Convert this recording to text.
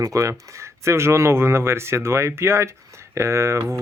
Це вже оновлена версія 2.5.